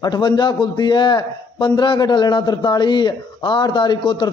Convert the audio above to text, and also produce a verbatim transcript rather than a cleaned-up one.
अठवंजा खुलती है, पंद्रह घटा लेना तिरतालीस, आठ तारीख को।